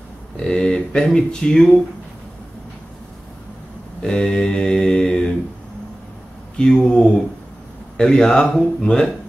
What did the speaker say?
Permitiu que o Eliahu, não é?